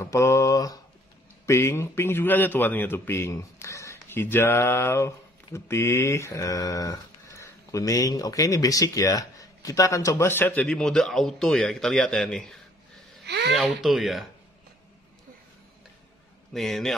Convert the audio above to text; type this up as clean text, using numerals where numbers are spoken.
Purple, pink, pink juga ada tuh warnanya tuh pink. Hijau, putih, kuning. Oke, ini basic ya. Kita akan coba set jadi mode auto ya. Kita lihat ya nih. Ini auto ya. Nih, ini.